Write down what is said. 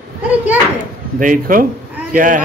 अरे क्या है? देखो क्या।